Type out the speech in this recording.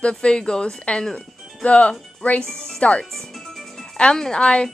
The Figos and the race starts. M and I